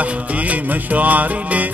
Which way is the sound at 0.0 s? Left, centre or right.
Right.